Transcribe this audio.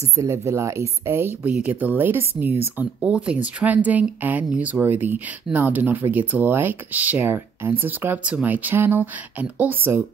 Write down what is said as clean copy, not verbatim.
To Celeb Villa SA, where you get the latest news on all things trending and newsworthy. Now, do not forget to like, share, and subscribe to my channel, and also